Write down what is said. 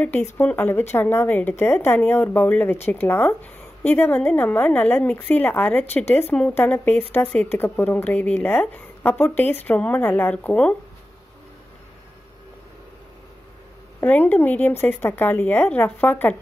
Teaspoon அளவு சன்னாவை எடுத்து தனியாக ஒரு பவுலில் வச்சுக்கலாம். இதை வந்து நம்ம நல்லா மிக்சியில் அரைச்சிட்டு ஸ்மூத்தான பேஸ்ட்டாக சேர்த்துக்க போகிறோம் கிரேவியில். அப்போது டேஸ்ட் ரொம்ப நல்லாயிருக்கும். 2 மீடியம் சைஸ் தக்காளியை ரஃப்பாக கட்